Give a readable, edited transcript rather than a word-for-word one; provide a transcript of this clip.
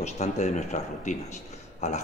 Constante de nuestras rutinas, a la.